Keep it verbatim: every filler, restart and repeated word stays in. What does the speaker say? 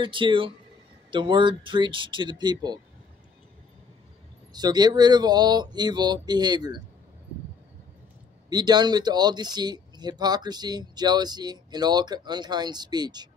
To the word preached to the people. So get rid of all evil behavior. Be done with all deceit, hypocrisy, jealousy, and all unkind speech.